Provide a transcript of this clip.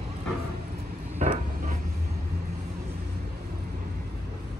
(no speech)